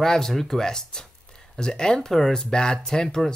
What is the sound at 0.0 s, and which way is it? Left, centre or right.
Speech, centre.